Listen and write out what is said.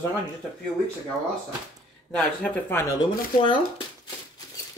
Lasagna just a few weeks ago also. Now I just have to find aluminum foil.